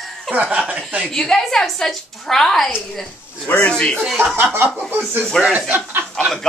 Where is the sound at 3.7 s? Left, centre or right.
Centre.